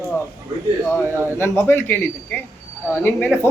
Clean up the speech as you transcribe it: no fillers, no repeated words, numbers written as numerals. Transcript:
ನನ್ನ ಮೊಬೈಲ್ ಕೇಳಿದ್ದಕ್ಕೆ ನಿನ್ನ ಮೇಲೆ.